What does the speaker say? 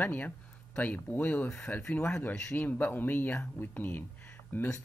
طيب وفي 2021 بقوا 102.